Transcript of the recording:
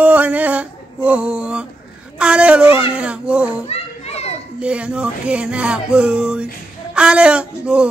Ne wo ale lo ne wo le no ke na wo ale lo.